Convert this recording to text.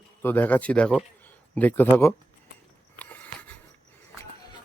তো দেখাচ্ছি, দেখো, দেখতে থাকো।